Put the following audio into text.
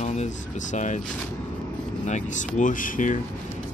On this besides the Nike swoosh here.